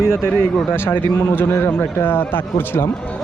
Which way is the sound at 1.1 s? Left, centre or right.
Left.